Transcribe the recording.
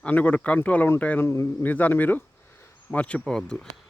అన్నీ కూడా కంట్రోల్ ఉంటాయని నిజాన్ని మీరు మర్చిపోవద్దు.